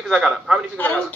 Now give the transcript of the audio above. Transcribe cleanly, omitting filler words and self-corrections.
Fingers I got up? How many fingers I got up?